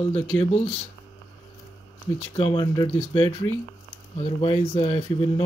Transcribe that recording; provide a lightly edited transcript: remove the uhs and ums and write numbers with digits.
All the cables which come under this battery. Otherwise, if you will